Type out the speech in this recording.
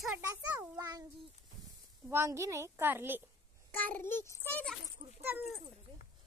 छोटासा वांगी. वांगी नाही, कारली. कारली. हे.